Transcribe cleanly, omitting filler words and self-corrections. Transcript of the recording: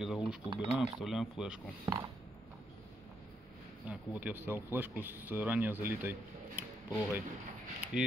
Заглушку убираем, вставляем флешку. Так, вот я вставил флешку с ранее залитой прогой. И